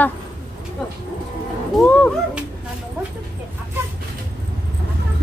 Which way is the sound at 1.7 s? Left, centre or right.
Centre.